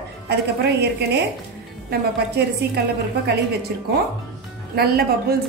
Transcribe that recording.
அதுக்கப்புறம் ஏற்கனவே நம்ம பச்சரிசி கடலப்பருப்பை கழுவி வச்சுருக்கோம். நல்ல பபுள்ஸ்.